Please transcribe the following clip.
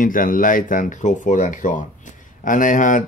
And light and so forth and so on. And I had